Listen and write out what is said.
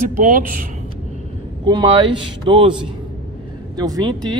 Pontos com mais 12. Deu 20.